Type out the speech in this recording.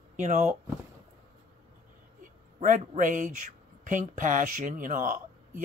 You know, Red Rage, Pink Passion, you know,